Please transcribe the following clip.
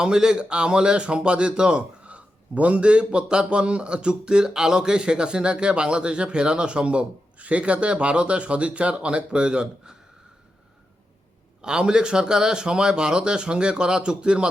আওয়ামী লীগ আমলে সম্পাদিত বন্দি প্রত্যর্পণ চুক্তির আলোকে শেখ হাসিনাকে বাংলাদেশে ফেরানো সম্ভব। সেক্ষেত্রে ভারতের সদিচ্ছার অনেক প্রয়োজন। আওয়ামী লীগ সরকারের সময় ভারতের সঙ্গে করা চুক্তির।